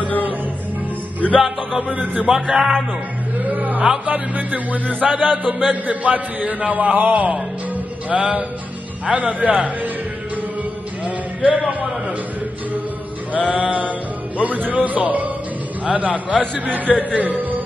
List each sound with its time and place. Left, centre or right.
1.2 s music: left
1.9 s a man's voice: right
2.4 s music: centre
3.3 s a sound: right
4.0 s music: right
5.1 s music: centre
5.7 s a man's voice: right
11.1 s music: right
13.5 s a man's voice: right
16.5 s music: right